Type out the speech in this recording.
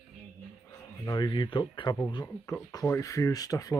I know if you've got couples, got quite a few stuff like.